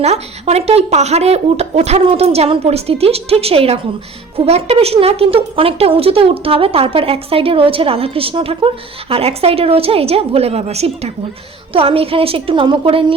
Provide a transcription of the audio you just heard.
না, অনেকটা ওই পাহাড়ে ওঠার মতন যেমন পরিস্থিতি ঠিক সেই রকম, খুব একটা বেশি না, কিন্তু অনেকটা উঁচুতে উঠতে হবে। তারপর এক সাইডে রয়েছে রাধাকৃষ্ণ ঠাকুর আর এক সাইডে রয়েছে এই যে ভোলে বাবা শিব ঠাকুর। তো আমি এখানে এসে একটু নম করে নিলাম।